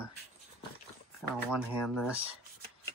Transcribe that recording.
Kind of one hand this.